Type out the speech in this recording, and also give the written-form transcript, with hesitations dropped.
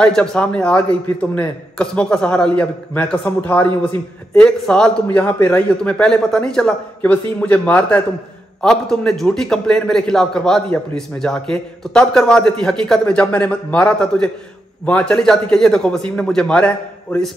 जब सामने आ गई फिर तुमने कसमों का सहारा लिया, मैं कसम उठा रही हूँ वसीम, एक साल तुम यहाँ पे रही हो, तुम्हें पहले पता नहीं चला कि वसीम मुझे मारता है? अब तुमने झूठी कंप्लेन मेरे खिलाफ करवा दिया पुलिस में जाके, तो तब करवा देती हकीकत में जब मैंने मारा था तुझे, वहां चली जाती कि ये देखो वसीम ने मुझे मारा है और इस।